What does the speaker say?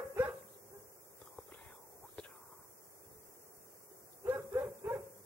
Доброе утро.